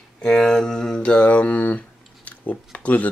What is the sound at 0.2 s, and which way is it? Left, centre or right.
Mantra, centre.